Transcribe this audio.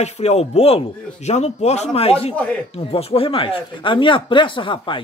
Esfriar o bolo, já não posso mais. Não pode correr. Não posso correr mais. A minha pressa, rapaz.